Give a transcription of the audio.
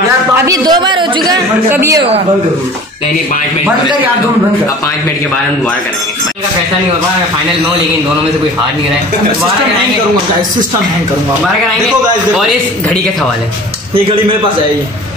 अभी दो बार हो चुका, कब ये होगा? नहीं, 5 मिनट बंद कर यार, 2 मिनट बंद कर। अब 5 मिनट के बाद हम दोबारा करेंगे। का फैसला नहीं होगा, मैं फाइनल में हूँ, लेकिन दोनों में से कोई हार नहीं रहा है। दोबारा कराएंगे। करूंगा guys, system hang करूंगा। दोबारा कराएंगे। देखो guys, देखो। और इस घड़ी का सवाल है। ये घड़ी मेरे पास आएगी।